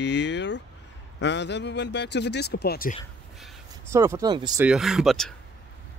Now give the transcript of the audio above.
And then we went back to the disco party. Sorry for telling this to you, but.